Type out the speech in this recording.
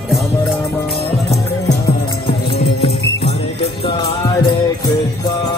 Rama Rama, Hare Hare. Hare Krishna, Hare Krishna.